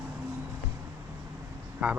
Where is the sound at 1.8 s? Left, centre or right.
Centre.